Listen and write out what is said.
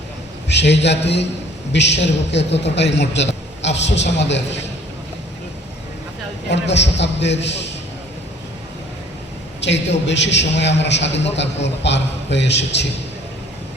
সেই জাতি বিশ্বের বুকে ততটাই মর্যাদা। আফসোস, আমাদের অর্ধ শতাব্দীর চাইতেও বেশি সময় আমরা স্বাধীনতার পর পার হয়ে এসেছি।